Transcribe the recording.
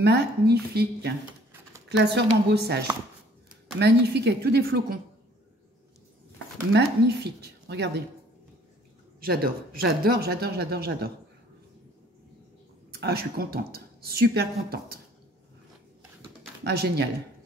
Magnifique. Classeur d'embossage. Magnifique avec tous des flocons. Magnifique. Regardez. J'adore, j'adore, j'adore, j'adore, j'adore. Ah, je suis contente. Super contente. Ah, génial.